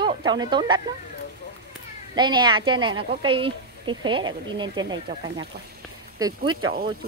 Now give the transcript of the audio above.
Chậu này tốn đất lắm. Đây nè, trên này là có cây khế để có đi lên trên đây cho cả nhà coi. Cây quýt trời ơi.